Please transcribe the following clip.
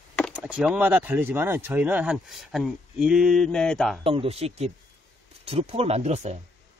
지역마다 다르지만은 저희는 한 1m 정도씩 이렇게 두루폭을 만들었어요.